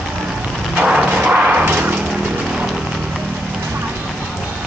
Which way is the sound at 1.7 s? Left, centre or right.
Right.